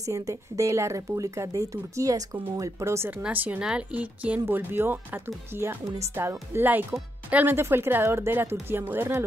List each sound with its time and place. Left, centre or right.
0.0 s speech: right
3.1 s speech: centre